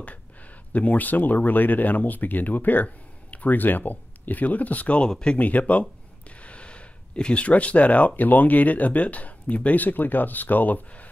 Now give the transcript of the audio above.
The more similar related animals begin to appear. For example, if you look at the skull of a pygmy hippo, if you stretch that out, elongate it a bit, you've basically got the skull of